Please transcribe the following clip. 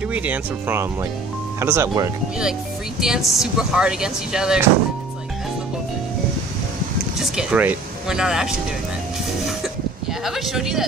Do we dance for prom? Like, how does that work? We like freak dance super hard against each other. It's like, that's the whole thing. Just kidding. Great. We're not actually doing that. Yeah, have I showed you that?